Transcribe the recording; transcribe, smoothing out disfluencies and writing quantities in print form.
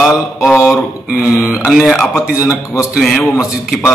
और अन्य आपत्तिजनक वस्तुएं हैं वो मस्जिद के पास।